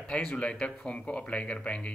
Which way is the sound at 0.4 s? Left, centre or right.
Left.